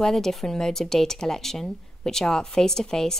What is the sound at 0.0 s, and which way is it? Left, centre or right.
Speech, centre.